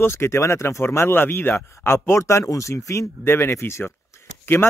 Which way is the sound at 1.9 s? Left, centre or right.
Left.